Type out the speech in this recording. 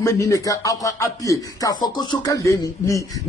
Bɛ nin de kɛ aw ka appui k'a fɔ ko Choguel de ye nin.